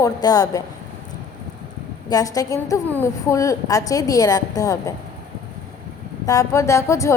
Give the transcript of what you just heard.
করতে হবে। গ্যাসটা কিন্তু ফুল আঁচেই দিয়ে রাখতে হবে। তারপর দেখো।